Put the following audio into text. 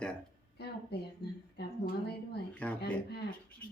จ้ะ 98นะกลับหัวไว้ด้วย 98 การภาพ